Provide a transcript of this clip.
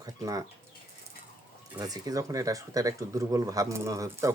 ঘটনা হয়েছে কি, যখন এটা সুতাটা একটু দুর্বল ভাব মনে হবে তখন।